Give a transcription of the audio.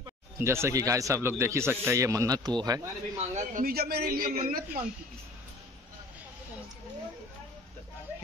जैसे कि गाइस आप लोग देख ही सकते हैं, ये मन्नत वो है। मीजा मेरे लिए मन्नत मांगती थी।